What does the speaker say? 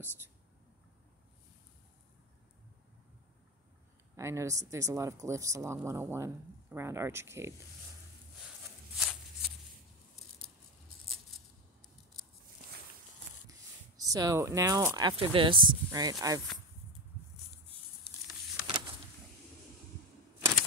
I noticed that there's a lot of glyphs along 101 around Arch Cape. So now after this, right, I've